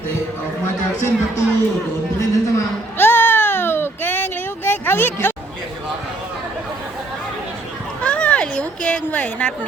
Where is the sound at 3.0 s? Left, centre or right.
Left.